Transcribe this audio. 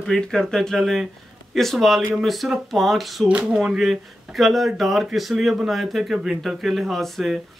Repeat करते चलें, इस वॉल्यूम में सिर्फ 5 सूट होंगे। कलर डार्क इसलिए बनाए थे कि विंटर के लिहाज से।